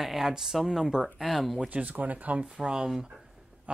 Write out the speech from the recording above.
Add some number m, which is going to come from